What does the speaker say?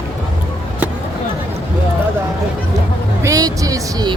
BGC.